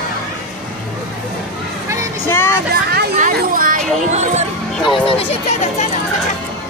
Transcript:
Ada Ayu. Aduh, Ayu.